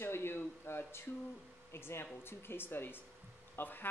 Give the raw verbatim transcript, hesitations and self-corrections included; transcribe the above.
Show you uh, two example, two case studies of how.